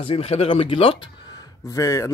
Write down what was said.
אז הנה חדר המגילות, ואני